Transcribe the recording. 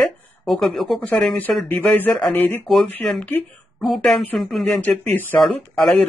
ఒక్కొక్కసారి ఏమి ఇస్తాడు, డివైజర్ అనేది కోఎఫిషియంట్ కి 2 టైమ్స్ ఉంటుంది అని చెప్పి ఇస్తాడు. అలాగే.